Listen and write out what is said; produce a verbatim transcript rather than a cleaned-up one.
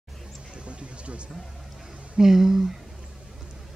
Stefan, hast du das, ne? Ja.